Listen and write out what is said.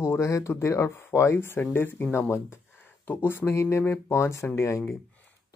हो रहा है तो there are 5 Sundays in a month, तो उस महीने में 5 संडे आएंगे।